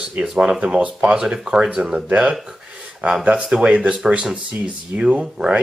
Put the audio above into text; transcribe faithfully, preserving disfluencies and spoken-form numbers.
Is one of the most positive cards in the deck. Um, that's the way this person sees you, right?